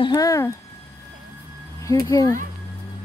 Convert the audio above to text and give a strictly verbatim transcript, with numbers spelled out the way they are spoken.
Huh. You can.